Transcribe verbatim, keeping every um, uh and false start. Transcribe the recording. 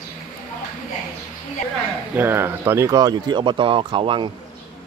เนี่ยตอนนี้ก็อยู่ที่อบตเขาวัง